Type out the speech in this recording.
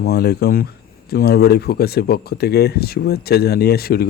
আলাইকুম। জুমার বাড়ি ফোকাসের পক্ষ থেকে শুভেচ্ছা জানিয়ে শুরু।